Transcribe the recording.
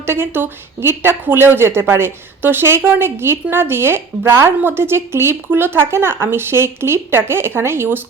কিন্তু গিটটা খুলেও যেতে পারে। তো সেই কারণে গিট না দিয়ে ব্রার মধ্যে যে ক্লিপগুলো থাকে না, আমি সেই ক্লিপটাকে এখানে ইউজ।